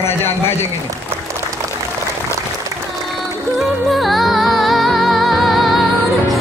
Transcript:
Kerajaan Bajeng ini.